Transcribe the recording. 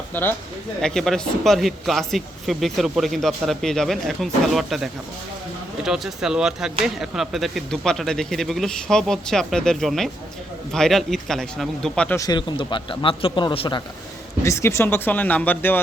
আপনারা একেবারে super hit classic ফেব্রিক্সের উপরে কিন্তু আপনারা পেয়ে যাবেন। এখন সালোয়ারটা দেখাবো, এটা হচ্ছে সালোয়ার থাকবে। এখন আপনাদেরকে দুপাট্টাটা দেখিয়ে দেবো। এগুলো সব হচ্ছে আপনাদের জন্য ভাইরাল ঈদ কালেকশন এবং দোপাট্টাও সেরকম দোপাট্টা, মাত্র 1500 টাকা। ডিসক্রিপশন বক্সে অনলাইন নাম্বার দেওয়া।